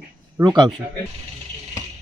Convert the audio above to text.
રોકાવશું.